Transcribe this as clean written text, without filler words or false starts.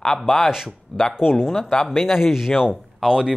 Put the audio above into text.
Abaixo da coluna, tá? Bem na região onde